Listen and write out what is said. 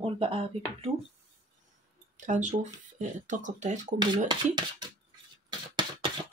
نقول بقى baby blue. هنشوف الطاقة بتاعتكم دلوقتي.